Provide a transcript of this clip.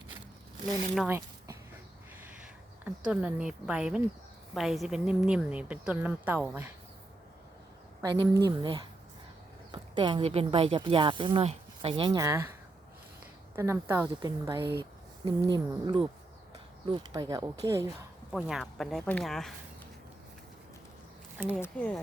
เลยน้อยๆอันต้นอันนี้ใบมันใบสิเป็นนิ่มๆนี่เป็นต้นน้ำเต้าไหม ใบนิ่มๆเลย ปักแตงสิเป็นใบหยาบๆจักหน่อยใบหยาๆแต่น้ำเต้าจะเป็นใบนิ่มๆลูบ ลูบไปก็โอเคอยู่บ่หยาบปานใดบ่หยา อันนี้ก็คือ